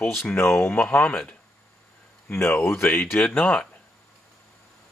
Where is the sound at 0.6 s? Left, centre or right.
Left.